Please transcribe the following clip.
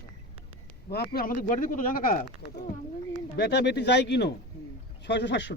বাপরে, আমাদের বাড়িতে কত জানা কাকা, বেটা বেটি যাই কিনো 600-700।